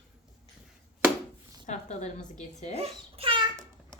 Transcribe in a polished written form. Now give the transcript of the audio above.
Tahtalarımızı getir.